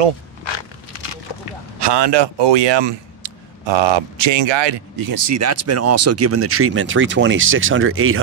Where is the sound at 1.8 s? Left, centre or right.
Right.